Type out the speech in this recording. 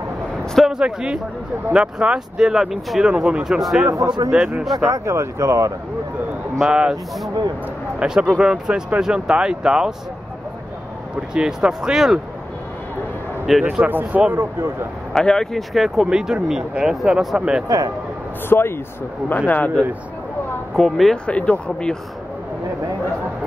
Estamos aqui na Place de la... Mentira, eu não vou mentir, eu não sei, eu não faço ideia de onde a gente tá. Aquela hora. Mas a gente tá procurando opções pra jantar e tal, porque está frio e a gente tá com fome. A real é que a gente quer comer e dormir, essa é a nossa meta. Só isso, mais nada. Comer e dormir.